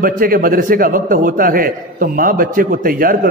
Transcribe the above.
बच्चे के मदरसे का वक्त होता है तो माँ बच्चे को तैयार कर।